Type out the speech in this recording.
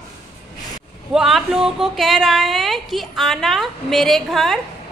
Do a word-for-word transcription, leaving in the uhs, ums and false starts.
वो आप लोगों को कह रहा है कि आना मेरे घर।